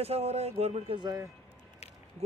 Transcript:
ऐसा हो रहा है, गवर्नमेंट का ज़ाया।